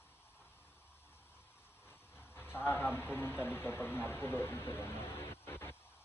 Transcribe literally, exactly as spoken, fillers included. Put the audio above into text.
Saka ka pumunta dito pag napuno yung tulay mo.